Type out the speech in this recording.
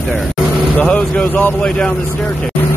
There. The hose goes all the way down the staircase.